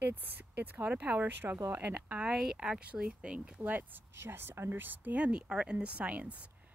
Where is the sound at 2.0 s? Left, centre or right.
Centre.